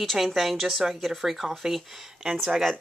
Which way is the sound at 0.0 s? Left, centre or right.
Centre.